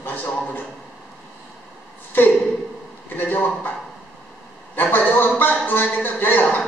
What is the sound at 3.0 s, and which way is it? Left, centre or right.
Speech, left.